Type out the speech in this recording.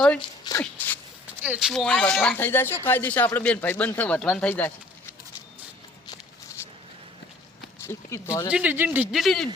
એ તું અહીં વટવાન થઈ જશે, ખાઈ દેશે. આપણે બેન ભાઈ બંધ થઈ વટવાન થઈ જશે. એક જીંડી જીંડી જીંડી.